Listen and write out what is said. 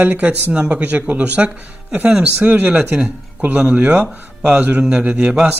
Açısından bakacak olursak efendim sığır jelatini kullanılıyor bazı ürünlerde diye bahsettik.